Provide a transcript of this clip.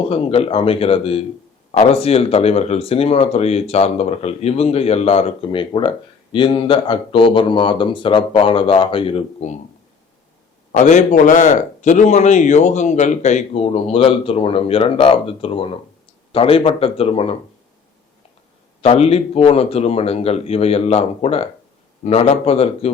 யோகங்கள் அமைகிறது. அரசியல் தலைவர்கள், சினிமா துறையை சார்ந்தவர்கள், இவங்க எல்லாருக்குமே கூட இந்த அக்டோபர் மாதம் சிறப்பானதாக இருக்கும். அதே போல திருமண யோகங்கள் கைகூடும். முதல் திருமணம், இரண்டாவது திருமணம், தடைப்பட்ட திருமணம், தள்ளி போன திருமணங்கள், இவையெல்லாம் கூட நடப்பதற்கு.